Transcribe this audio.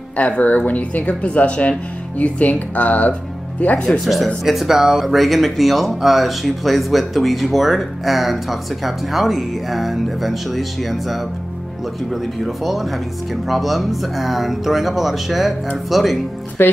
Ever. When you think of possession, you think of The Exorcist. It's about Regan MacNeil. She plays with the Ouija board and talks to Captain Howdy, and eventually she ends up looking really beautiful and having skin problems and throwing up a lot of shit and floating.